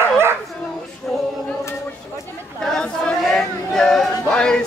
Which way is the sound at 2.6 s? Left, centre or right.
Centre.